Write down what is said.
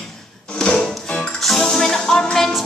Children are meant